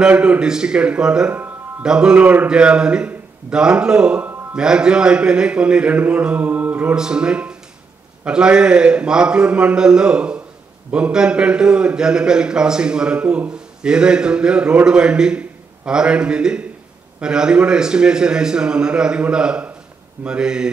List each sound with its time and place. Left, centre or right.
0.0 s a man's voice: centre
1.3 s music: right
1.9 s a man's voice: centre